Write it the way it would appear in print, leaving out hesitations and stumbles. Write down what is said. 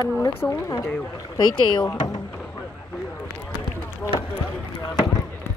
Nước xuống hả? Thủy triều.